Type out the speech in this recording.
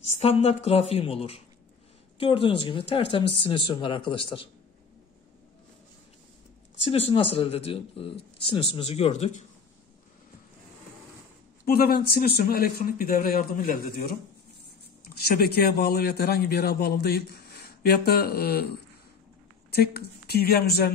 Standart grafiğim olur. Gördüğünüz gibi tertemiz sinüsüm var arkadaşlar. Sinüsü nasıl elde ediyor? Sinüsümüzü gördük. Burada ben sinüsümü elektronik bir devre yardımıyla elde ediyorum. Şebekeye bağlı veya herhangi bir yere bağlı değil. Veyahut da tek PWM üzerinden.